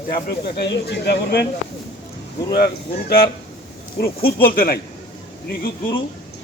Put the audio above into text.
আপনি একটা জিনিস চিন্তা করবেন, গরুটার কোনো খুঁত বলতে নাই, নিখুঁত গরু।